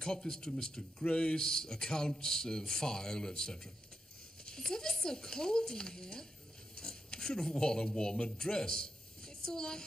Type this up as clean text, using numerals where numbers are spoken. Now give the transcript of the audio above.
Copies to Mr. Grace, accounts, file, etc. It's ever so cold in here. You should have worn a warmer dress. It's all I